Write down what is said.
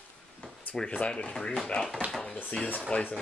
It's weird because I had a dream about coming to see this place and